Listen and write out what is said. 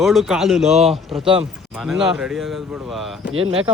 7:15 ಪ್ರಥಮ್. Ready ಆಗೋದ್ ಬಿಡ್ವಾ? ಏನ್ makeup?